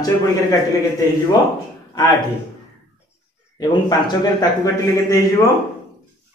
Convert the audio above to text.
5 ପଣିକିଆରେ କାଟିଲେ କେତେ ହେଇଯିବ? 8। ଏବଂ 5 କେରେ ତାକୁ କାଟିଲେ କେତେ ହେଇଯିବ?